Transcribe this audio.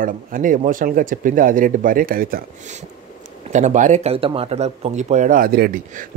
అని ఎమోషనల్గా చెప్పింది ఆదిరెడ్డి భార్య కవిత. తన భార్య కవిత మాటలకు పొంగిపోయాడు ఆదిరెడ్డి.